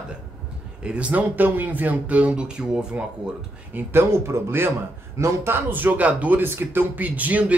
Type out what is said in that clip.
Eles não estão inventando que houve um acordo. Então o problema não está nos jogadores que estão pedindo.